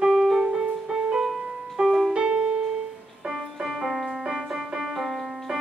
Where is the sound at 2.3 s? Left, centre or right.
Right.